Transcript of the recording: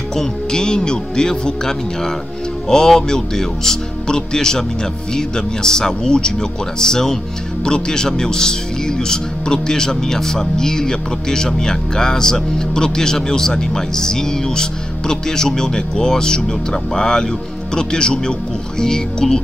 Com quem eu devo caminhar. Ó meu Deus, proteja a minha vida, minha saúde, meu coração, proteja meus filhos, proteja minha família, proteja minha casa, proteja meus animaizinhos, proteja o meu negócio, o meu trabalho, proteja o meu currículo.